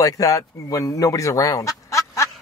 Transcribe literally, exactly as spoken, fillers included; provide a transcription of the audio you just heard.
Like that when nobody's around.